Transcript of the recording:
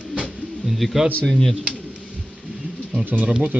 Индикации нет. Вот он работает.